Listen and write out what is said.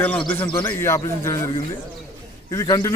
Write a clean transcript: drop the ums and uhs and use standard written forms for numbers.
ఉద్దేశంతోనే ఈ ఆపరేషన్ చేయడం జరిగింది. ఇది కంటిన్యూ.